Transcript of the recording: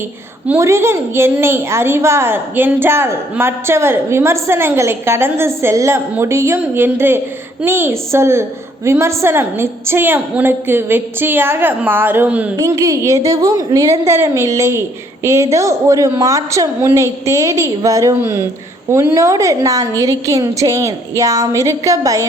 முருகன் என்னை அறிவார் என்றால் மற்றவர் விமர்சனங்களை கடந்து செல்ல முடியும் என்று நீ சொல். விமர்சனம் நிச்சயம் உனக்கு வெற்றியாக மாறும். இங்கு எதுவும் நிரந்தரமில்லை. ஏதோ ஒரு மாற்றம் உன்னை தேடி வரும். உன்னோடு நான் இருக்கின்றேன். யாம் இருக்க பயம்.